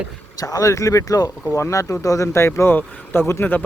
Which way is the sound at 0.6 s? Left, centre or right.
Left.